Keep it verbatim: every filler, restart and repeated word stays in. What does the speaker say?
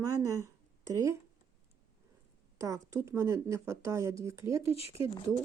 Мене три. Так, тут в мене не вистачає дві клеточки до.